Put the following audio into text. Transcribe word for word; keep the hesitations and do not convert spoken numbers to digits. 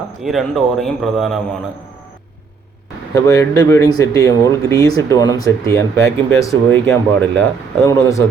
ഈ രണ്ട് ഓറിങ്ങും പ്രധാനമാണ്. അപ്പോൾ head beading set ചെയ്യുമ്പോൾ ഗ്രീസ് ഇട്ട് വേണം സെറ്റ് ചെയ്യാൻ. പാക്കിംഗ് പേസ്റ്റ് ഉപയോഗിക്കാൻ പാടില്ല. അതും കൂടെ ഒന്ന് ശ്രദ്ധിക്കുക.